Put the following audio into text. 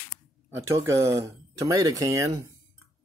I took a tomato can.